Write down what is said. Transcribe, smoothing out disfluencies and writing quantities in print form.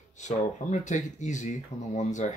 So I'm going to take it easy on the ones I